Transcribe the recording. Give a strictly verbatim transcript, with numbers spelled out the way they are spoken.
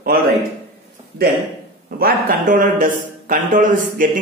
Alright. Then what controller does? Controller is getting